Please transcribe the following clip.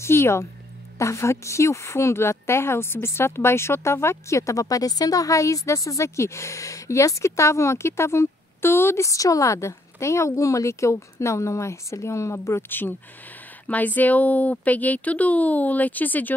Aqui, ó. Tava aqui o fundo da terra, o substrato baixou, tava aqui, ó. Tava aparecendo a raiz dessas aqui. E as que estavam aqui estavam tudo estiolada. Tem alguma ali que eu... Não, não é. Essa ali é uma brotinho. Mas eu peguei tudo Letícia de